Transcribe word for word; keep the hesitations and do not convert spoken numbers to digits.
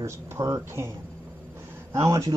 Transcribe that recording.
Per can. I want you to